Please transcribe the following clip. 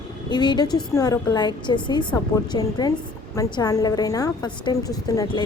ఈ వీడియో చూస్తున్న వారు ఒక లైక్ చేసి సపోర్ట్ చేయండి ఫ్రెండ్స్. మన ఛానల్ ఎవరైనా ఫస్ట్ టైం చూస్తున్నట్లయితే.